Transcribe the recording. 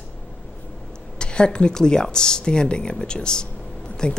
Technically outstanding images. I think